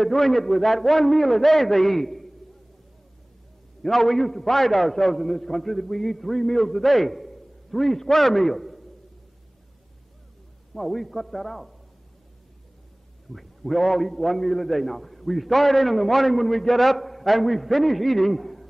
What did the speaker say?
They're doing it with that one meal a day they eat. You know, we used to pride ourselves in this country that we eat 3 meals a day, 3 square meals. Well, we've cut that out. We all eat one meal a day now. We start in the morning when we get up, and we finish eating.